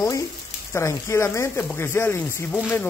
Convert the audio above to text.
Muy tranquilamente, porque sea el insibú menos.